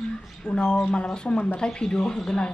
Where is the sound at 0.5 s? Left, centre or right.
Left.